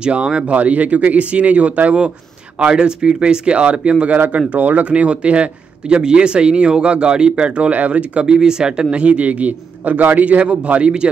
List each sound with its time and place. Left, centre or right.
0.0 s speech: right
0.5 s speech: right
4.5 s speech: right
4.8 s speech: right
8.3 s speech: centre
8.9 s speech: right
10.8 s speech: right